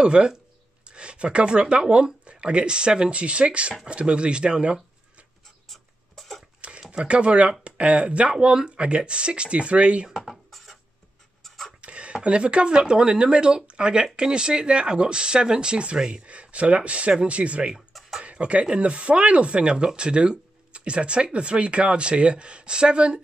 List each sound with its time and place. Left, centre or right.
0.0 s speech: right
5.7 s writing: centre
6.6 s a sound: right
7.1 s speech: right
10.2 s writing: centre
11.4 s vehicle: centre
11.8 s speech: right